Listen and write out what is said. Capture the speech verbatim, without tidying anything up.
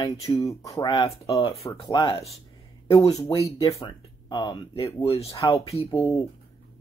To craft uh, for class. It was way different. Um, it was how people